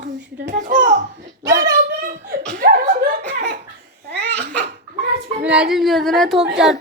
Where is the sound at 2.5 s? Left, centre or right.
Right.